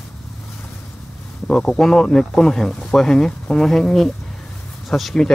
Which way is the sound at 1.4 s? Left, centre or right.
Centre.